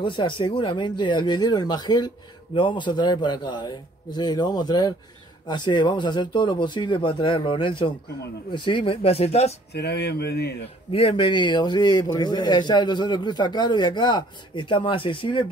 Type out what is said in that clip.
Cosa, seguramente al velero el Magel lo vamos a traer para acá, ¿eh? Sí, lo vamos a traer. Vamos a hacer todo lo posible para traerlo, Nelson. ¿Cómo no? ¿Sí? ¿Me aceptás? Será bienvenido. Bienvenido, sí, porque allá en los otros clubes está caro y acá está más accesible.